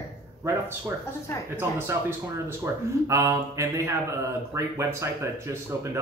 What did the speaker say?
Right off the square. Oh, that's right. It's on the southeast corner of the square. And they have a great website that just opened up.